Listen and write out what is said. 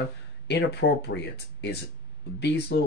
Inappropriate is these little